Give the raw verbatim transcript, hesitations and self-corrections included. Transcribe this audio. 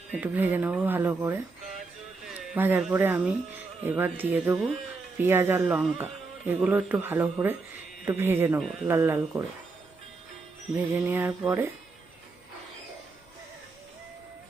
একটু ভেজে নেবো ভালো করে। ভাজার পরে আমি এবার দিয়ে দেবো পেঁয়াজ আর লঙ্কা। এগুলো একটু ভালো করে একটু ভেজে নেবো লাল লাল করে। ভেজে নেওয়ার পরে।